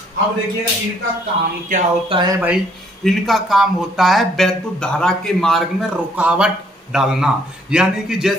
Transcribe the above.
अब देखिएगा इनका काम क्या होता है भाई, इनका काम होता है वैद्युत धारा के मार्ग में रुकावट डालना, यानी कि जैसे।